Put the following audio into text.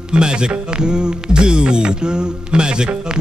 Magic. Do. Magic.